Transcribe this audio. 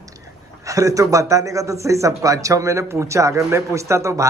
अरे तो बताने का तो सही सबको. अच्छा मैंने पूछा, अगर नहीं पूछता तो.